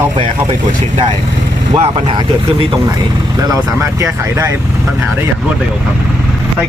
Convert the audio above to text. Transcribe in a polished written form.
อฟต์แวร์เข้าไปตรวจเช็คได้ ว่าปัญหาเกิดขึ้นที่ตรงไหน และเราสามารถแก้ไขได้ปัญหาได้อย่างรวดเร็วครับ ไส้